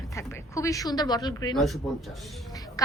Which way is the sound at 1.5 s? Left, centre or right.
Centre.